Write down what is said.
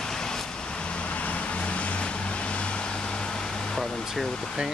Problems here with the paint.